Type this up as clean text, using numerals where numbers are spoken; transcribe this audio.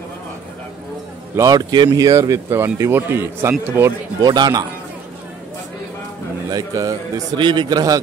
Lord came here with one devotee, Sant Bodana. Like the Sri Vigraha